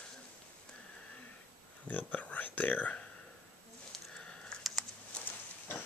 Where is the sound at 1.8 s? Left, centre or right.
Left.